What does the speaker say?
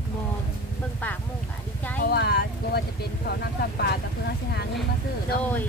ບໍ່ເບິ່ງປາກໝູ່ກໍດີໃຈ. ເພາະວ່າບໍ່ວ່າຈະເປັນເຂົ້ານ້ຳຊ້ຳປາ ກໍເພື່ອເຮົາຊິຫາເງິນມາຊື້ເນາະ. ໂດຍ.